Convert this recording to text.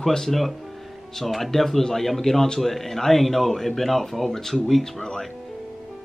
Requested up. So I definitely was like, yeah, I'm gonna get onto it. And I ain't know it been out for over 2 weeks, bro. Like,